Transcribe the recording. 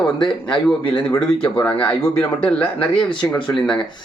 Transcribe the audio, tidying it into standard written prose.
வந்து ஐஓபிலேருந்து விடுவிக்க போகிறாங்க. ஐஓபியில் மட்டும் இல்லை, நிறைய விஷயங்கள் சொல்லியிருந்தாங்க.